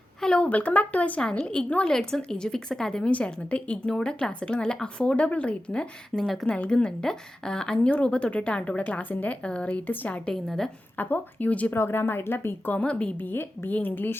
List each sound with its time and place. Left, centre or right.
0.2 s a sound: centre
0.4 s a woman's voice: left
3.1 s speech: left
6.2 s a woman's voice: centre
6.5 s a woman's voice: centre
10.2 s speech: centre
10.9 s a woman's voice: left
11.7 s speech: left
12.7 s a woman's voice: centre
13.3 s speech: left